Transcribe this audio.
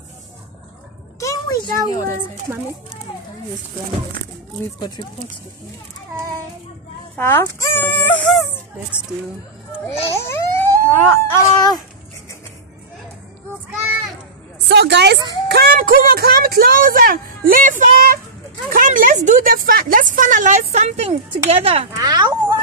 Can we go? Mommy? We've got reports to do. Huh? So let's do. So guys, come, Kuma, come closer. Lefa, come, let's do the fun. Let's finalize something together.